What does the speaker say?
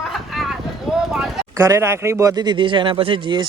ઘરે રાખડી બાંધી દીધી છે, એના પછી જઈએ.